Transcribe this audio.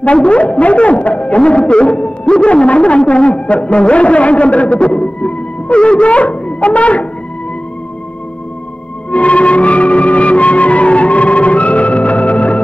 வைத்தியம், வைத்தியம். என்ன சித்தி? சீக்கிரம் இந்த மருந்து வாங்கிட்டு வாங்க. நான் ஓடி போய் வாங்கிட்டு வந்துடுறேன் சித்தி. ஐயோ அம்மா.